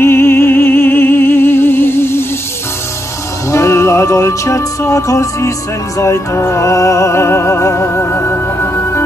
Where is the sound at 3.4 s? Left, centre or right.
Left.